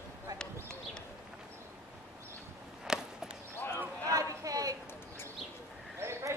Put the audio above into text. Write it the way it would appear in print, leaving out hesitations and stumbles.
Bye, BK.